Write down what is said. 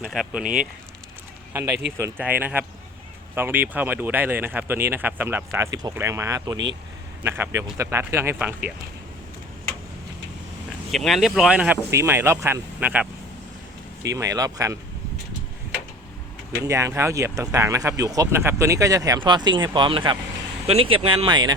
นะครับ ตัวนี้ ท่านใดที่สนใจนะครับ ต้องรีบเข้ามาดูได้เลยนะครับ ตัวนี้นะครับสำหรับ36แรงม้าตัวนี้นะครับ เดี๋ยวผมสตาร์ทเครื่องให้ฟังเสียง เก็บงานเรียบร้อยนะครับ สีใหม่รอบคันนะครับ สีใหม่รอบคัน พื้นยางเท้าเหยียบต่างๆนะครับ อยู่ครบนะครับ ตัวนี้ก็จะแถมท่อซิ่งให้พร้อมนะครับ ตัวนี้เก็บงานใหม่นะ